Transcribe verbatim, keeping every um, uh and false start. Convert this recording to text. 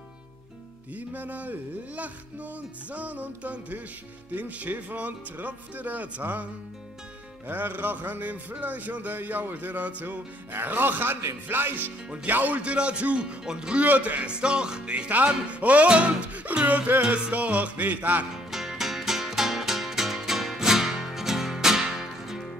Die Männer lachten und sahen untern Tisch, dem Schäfer und tropfte der Zahn. Er roch an dem Fleisch und er jaulte dazu. Er roch an dem Fleisch und jaulte dazu und rührte es doch nicht an und rührte es doch nicht an.